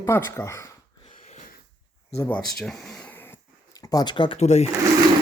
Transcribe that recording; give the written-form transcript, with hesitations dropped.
Paczka. Zobaczcie. Paczka, której.